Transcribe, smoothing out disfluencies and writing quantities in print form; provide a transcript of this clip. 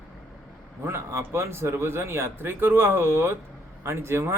म्हणून आपण सर्वजण यात्रेकरू आहोत आणि जेव्हा.